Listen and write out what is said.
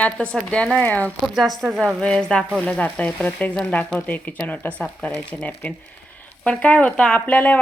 आता सध्या ना खूप जास्त वेळेस दाखवलं जात आहे, प्रत्येकजण दाखवते किचन ओटा साफ करायचे नॅपकिन. पण काय होतं, आपल्याला.